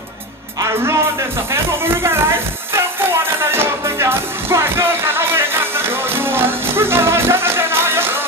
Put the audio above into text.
I run this, okay, but we realize them boy and the young girl. Right now, can I wake up the usual? We got like.